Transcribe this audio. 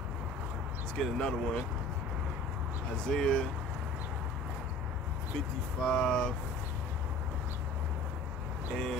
Let's get another one. Isaiah 55 and